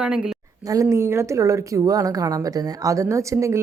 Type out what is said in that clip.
ആണെങ്കിൽ നല്ല നീളത്തിലുള്ള ഒരു ക്യൂ ആണ് കാണാൻ പറ്റുന്നത്. അതെന്ന് വെച്ചിട്ടുണ്ടെങ്കിൽ.